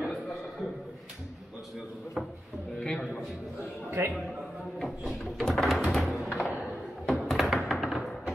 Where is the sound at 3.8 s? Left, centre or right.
Right.